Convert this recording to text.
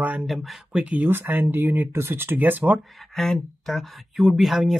Random quick use, and you need to switch to guest mode, and you would be having a